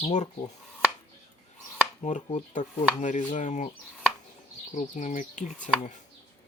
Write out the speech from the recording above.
Моркву. Моркву також нарізаємо крупними кільцями.